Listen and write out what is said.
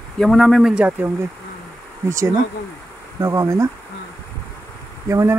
यमुना में मिल जाते होंगे नीचे ना, नौगांव में ना, यमुना।